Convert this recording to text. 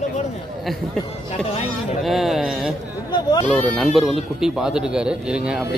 ஒரு நண்பர் வந்து குட்டி பார்த்துட்டு இருக்காரு. இருங்க அப்படி.